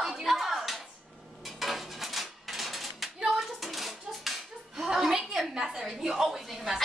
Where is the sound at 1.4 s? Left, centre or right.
Centre.